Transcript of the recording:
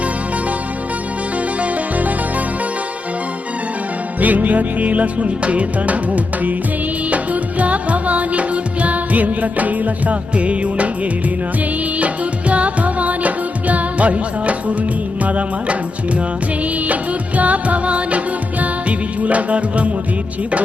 ఇంద్రకీల సునికేతనమూర్తి జై దుర్గా భవాని దుర్గా. ఇంద్రకీల శాకేయుని ఏలిన జై దుర్గా భవాని దుర్గా. మహిషాసురుని మదమరంచిన జై దుర్గా భవాని దుర్గా. దివిజుల గర్వము తీర్చి.